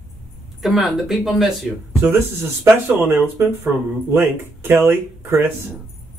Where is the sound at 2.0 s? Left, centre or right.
Right.